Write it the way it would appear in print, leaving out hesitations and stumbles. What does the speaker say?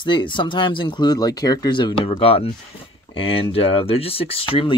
They sometimes include like characters that we've never gotten, and they're just extremely